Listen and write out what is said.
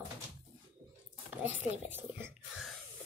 Let's leave it here.